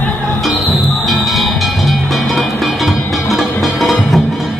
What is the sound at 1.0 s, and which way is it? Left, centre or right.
Music, centre.